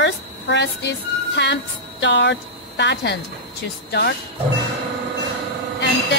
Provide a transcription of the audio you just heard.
First, press this pump start button to start, and